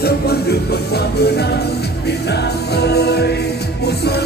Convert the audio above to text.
Con đường còn qua mưa nắng, Việt Nam ơi, mùa xuân.